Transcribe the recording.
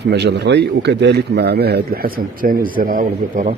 في مجال الري، وكذلك مع معهد الحسن الثاني للزراعة والبيطرة.